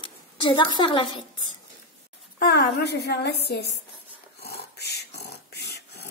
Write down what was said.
J'adore faire la fête. Ah, moi je vais faire la sieste.